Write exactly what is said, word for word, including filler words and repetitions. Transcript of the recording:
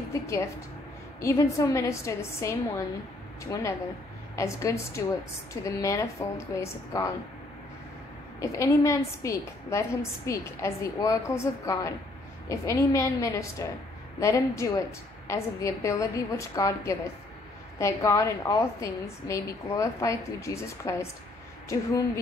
The gift, even so minister the same one to another, as good stewards to the manifold grace of God. If any man speak, let him speak as the oracles of God. If any man minister, let him do it as of the ability which God giveth, that God in all things may be glorified through Jesus Christ, to whom be